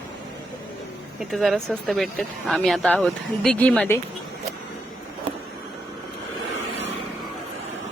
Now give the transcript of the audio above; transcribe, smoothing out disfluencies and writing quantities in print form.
इथे जरा स्वस्त भेटतात. आम्ही आता आहोत दिघीमध्ये.